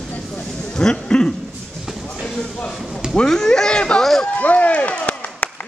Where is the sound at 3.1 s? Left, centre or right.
Centre.